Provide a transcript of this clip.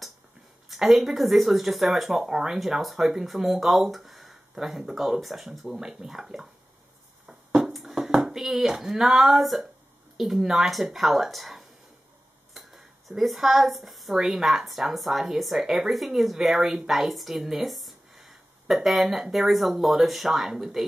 I think because this was just so much more orange and I was hoping for more gold, that I think the Gold Obsessions will make me happier. The NARS Ignited palette. So this has three mattes down the side here, so everything is very based in this, but then there is a lot of shine with these.